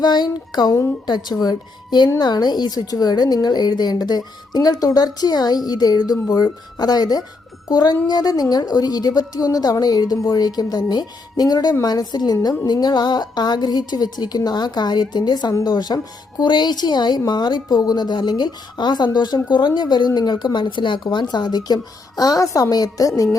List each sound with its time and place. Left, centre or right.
0.0 s a woman's voice: left
19.5 s a woman's voice: left